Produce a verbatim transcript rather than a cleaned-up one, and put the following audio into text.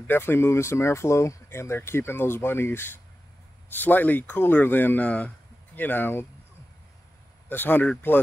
Definitely moving some airflow, and they're keeping those bunnies slightly cooler than, uh, you know, this hundred plus.